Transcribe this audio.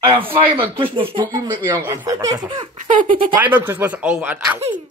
I am Fireman Christmas, don't you make me angry. I'm Fireman Christmas. Fireman Christmas over and out.